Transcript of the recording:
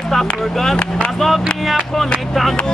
Tá forgando, as novinhas comentando.